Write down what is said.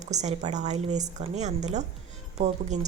సరిపడా ఆయిల్ వేసుకొని అందులో పోపు గింజ.